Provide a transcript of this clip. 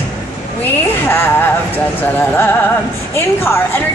We have in-car energy.